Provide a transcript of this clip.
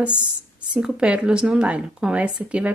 5 pérolas no nylon. Com essa aqui vai